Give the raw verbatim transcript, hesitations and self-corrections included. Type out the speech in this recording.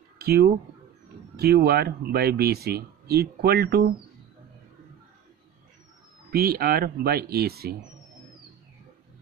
Q Q R by B C equal to P R by A C.